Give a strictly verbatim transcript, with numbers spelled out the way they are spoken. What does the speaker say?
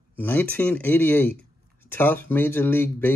nineteen eighty-eight Topps Major League Baseball.